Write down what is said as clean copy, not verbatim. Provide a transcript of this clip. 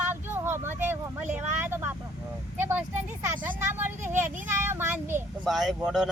આવજો હોમ, તે હોમ લેવા આવ્યો તો બાપરો. તે બસ સ્ટેન્ડ થી સાધન ના મળ્યું તે હેડીને આવ્યો માન બે. તો બાએ ગોડો.